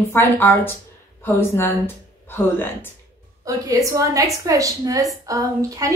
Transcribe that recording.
Fine Art, Poznan, Poland. Okay, so our next question is, can